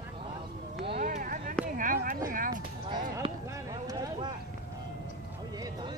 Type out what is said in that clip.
Anh.